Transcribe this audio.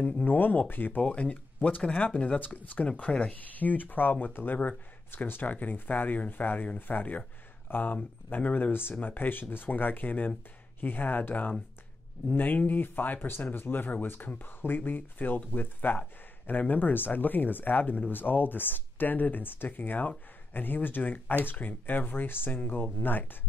Normal people, and what's going to happen is it's going to create a huge problem with the liver. It's going to start getting fattier and fattier and fattier. I remember there was, my patient, this one guy came in, he had 95% of his liver was completely filled with fat. And I remember looking at his abdomen, it was all distended and sticking out, and he was doing ice cream every single night.